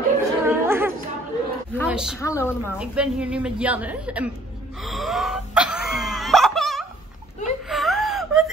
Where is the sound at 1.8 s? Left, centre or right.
Centre.